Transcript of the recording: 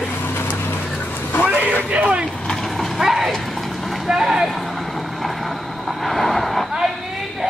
What are you doing? Hey! Hey! I need